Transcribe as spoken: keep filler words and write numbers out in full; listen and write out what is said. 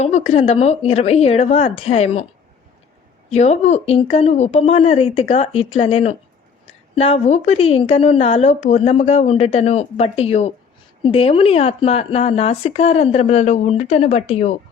యోబు గ్రంథము ఇరవై ఏడవ అధ్యాయము. యోబు ఇంకను ఉపమాన రీతిగా ఇట్లనెను: నా ఊపిరి ఇంకను నాలో పూర్ణముగా ఉండుటను బట్టియు, దేవుని ఆత్మ నా నాసికారంధ్రములలో ఉండుటను బట్టియు.